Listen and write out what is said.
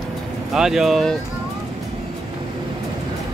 आ जाओ।